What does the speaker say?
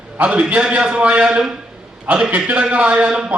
അത് വിദ്യാഭ്യാസമായാലും അത് കെട്ടിടങ്ങളായാലും.